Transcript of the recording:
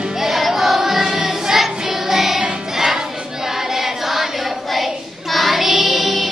Yeah, the cold is set to land. That's on your plate, honey.